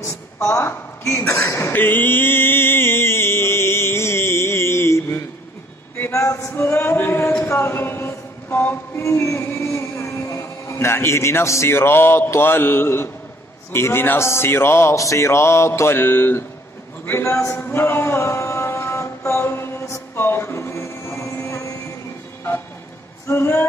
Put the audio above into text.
Mustaqim. Ihdinas siratal mustaqim. Nah, ihdinas siratal, ihdinas siratal, Ihdinas siratal mustaqim.